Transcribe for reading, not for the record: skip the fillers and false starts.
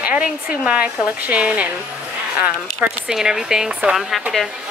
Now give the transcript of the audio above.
Adding to my collection and purchasing and everything. So I'm happy to